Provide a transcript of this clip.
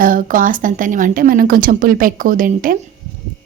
కాస్తంత అంటే మనం కొంచెం పులుపు ఎక్కువ తింటే.